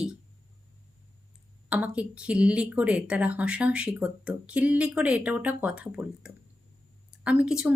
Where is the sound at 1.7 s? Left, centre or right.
Centre.